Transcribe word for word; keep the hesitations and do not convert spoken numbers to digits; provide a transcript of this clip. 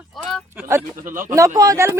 नको त्याला.